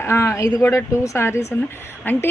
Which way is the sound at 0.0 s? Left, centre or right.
Left.